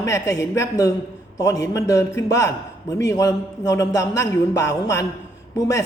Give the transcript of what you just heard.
แม่ก็เห็นแวบหนึ่งตอนเห็นมันเดินขึ้นบ้าน เหมือนมีเงาดำๆนั่งอยู่บนบ่าของมันเมื่อแม่